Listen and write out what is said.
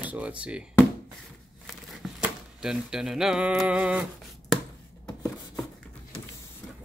So let's see. Dun dun dun dun.